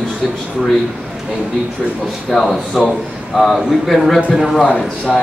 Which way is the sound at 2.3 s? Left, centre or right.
Centre.